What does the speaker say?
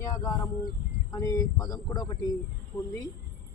ధాన్యాగారము అనే పదం కూడా ఒకటి ఉంది.